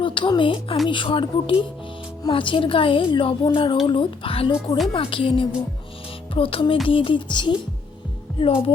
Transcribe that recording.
প্রথমে আমি সরপুঁটি মাছের গায়ে লবণ আর হলুদ ভালো করে মাখিয়ে নেব। প্রথমে দিয়ে দিচ্ছি লবণ।